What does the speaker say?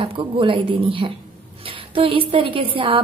आपको गोलाई देनी है। तो इस तरीके से आप।